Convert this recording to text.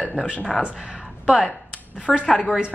Notion has. But the first category is